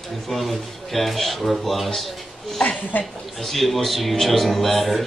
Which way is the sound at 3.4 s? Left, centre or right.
Centre.